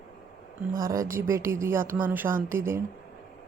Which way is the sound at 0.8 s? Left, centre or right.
Centre.